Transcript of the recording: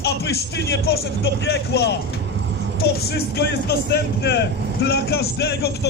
Abyś ty nie poszedł do piekła. To wszystko jest dostępne dla każdego, kto